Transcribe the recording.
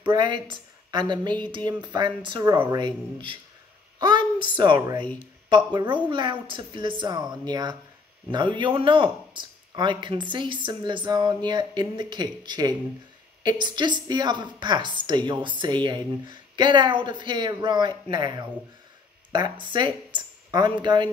Bread and a medium Fanta orange. I'm sorry, but we're all out of lasagne. No, you're not. I can see some lasagne in the kitchen. It's just the other pasta you're seeing. Get out of here right now. That's it. I'm going.